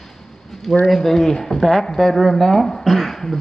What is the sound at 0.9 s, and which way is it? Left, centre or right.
A woman's voice, centre.